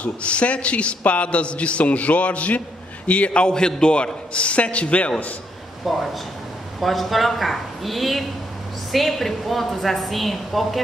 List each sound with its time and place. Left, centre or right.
0.0 s a man's voice: left
5.9 s a woman's voice: centre